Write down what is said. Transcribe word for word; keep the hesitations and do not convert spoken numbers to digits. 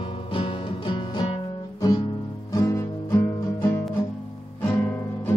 (no speech)